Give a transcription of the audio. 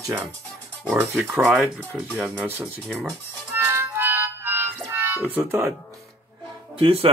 Gem. Or if you cried because you have no sense of humor, it's a dud. Peace out.